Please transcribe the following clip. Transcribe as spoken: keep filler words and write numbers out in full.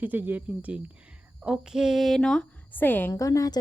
ที่จะเย็บจริงๆ โอเคเนาะแสงก็น่าจะ